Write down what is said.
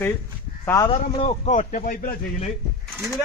സാധാരണ നമ്മൾ ഒക്കെ ഒറ്റ പൈപ്പിലാണ് ചെയ്യല്. ഇതിലെ.